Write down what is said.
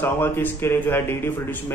चाहूंगा कि इसके लिए जो है DD free dish में।